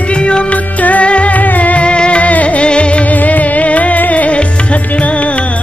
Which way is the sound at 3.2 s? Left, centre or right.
Left.